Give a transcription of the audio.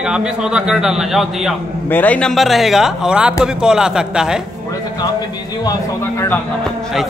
आप भी सौदा कर डालना, जाओ दिया। मेरा ही नंबर रहेगा और आपको भी कॉल आ सकता है। थोड़े से काम में बिजी हूँ, आप सौदा कर डालना।